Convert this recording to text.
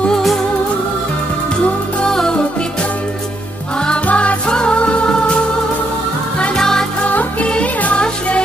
गूंगों की तुम आवाज हो, अनाथों के आश्रय।